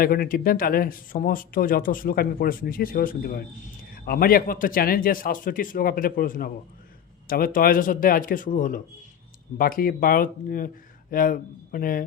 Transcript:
আইকনে টিপবেন, তাহলে সমস্ত যত শ্লোক আমি পড়ে শুনেছি সেগুলো শুনতে পাবেন। আমারই একমাত্র চ্যানেল যে 700টি শ্লোক আপনাদের পড়ে শোনাবো। তারপরে ত্রয়োদশ অধ্যায় আজকে শুরু হলো, বাকি 12 মানে।